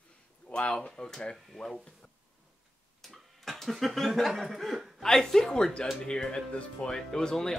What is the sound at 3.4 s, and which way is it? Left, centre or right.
Speech, centre.